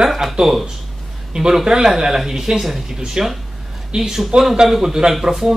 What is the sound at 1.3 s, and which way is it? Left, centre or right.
Speech, centre.